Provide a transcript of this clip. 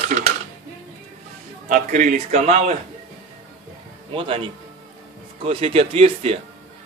Открылись каналы. Вот они. Сквозь эти отверстия.